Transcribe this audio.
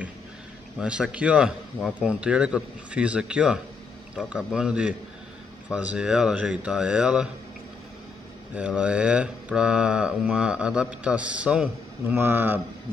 Mas essa aqui, ó, uma ponteira que eu fiz aqui, ó. Tô acabando de fazer ela, ajeitar ela. Ela é para uma adaptação numa